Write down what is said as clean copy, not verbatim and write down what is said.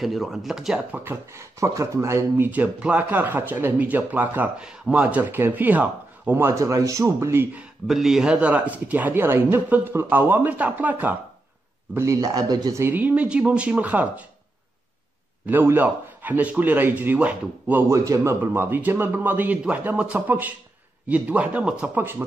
كان يروح عند القجع. تفكرت معايا مي جاب بلاكار، خاطش علاه مي جاب بلاكار ماجر كان فيها، وماجر راه يشوف باللي هذا رئيس اتحادية راه ينفذ في الأوامر تاع بلاكار، باللي اللعابه الجزائريين ما يجيبهمش من الخارج. لولا حنا شكون اللي راه يجري وحده؟ وهو جمال بالماضي. جمال بالماضي يد وحده ما تصفقش، يد وحده ما تصفقش.